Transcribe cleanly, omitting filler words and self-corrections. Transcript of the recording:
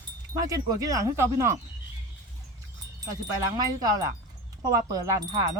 มากินอวดกินอ่างคือเก่าพี่น้อง ก็สิไปล้างไม้คือเก่าล่ะ เพราะว่าเปิดร้านค้าเนาะ